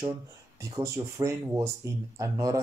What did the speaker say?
Because your friend was in another.